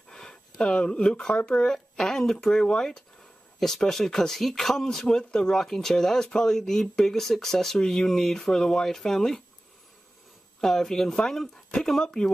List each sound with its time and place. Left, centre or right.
0.1 s speech: centre
10.6 s speech: centre